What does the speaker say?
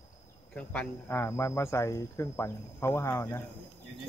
เครื่องปั่น มาใส่เครื่องปั่น power house นะ